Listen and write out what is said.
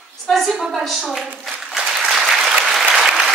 Спасибо большое.